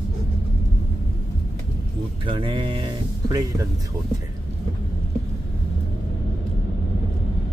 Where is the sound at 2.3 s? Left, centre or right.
Centre.